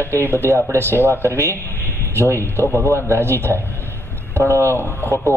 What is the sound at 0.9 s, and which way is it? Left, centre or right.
Speech, left.